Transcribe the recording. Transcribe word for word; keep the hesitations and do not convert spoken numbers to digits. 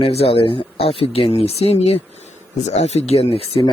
Ми взяли офігенні сім'ї з офігенних сімей.